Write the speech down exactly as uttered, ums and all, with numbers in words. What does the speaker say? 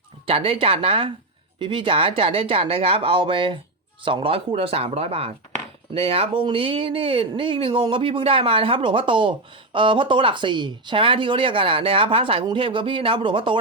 จัดได้จัดนะ พี่พี่ๆจ๋าจัดได้จัดนะครับ เอาไป สองร้อย คู่ละสามร้อย บาท นี่ครับองค์นี้นี่นี่อีกหนึ่งองค์ก็พี่เพิ่งได้มานะครับหลวงพ่อโตเอ่อพ่อโตหลักสี่ใช่ไหมที่เขาเรียกกันอ่ะนะครับพระสายกรุงเทพกับพี่นะครับหลวงพ่อโต